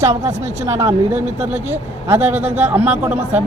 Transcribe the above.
అవకాశం ఇచ్చిన నా మీడియా మిత్రులకి, అదేవిధంగా అమ్మ కుటుంబ సభ్యులు.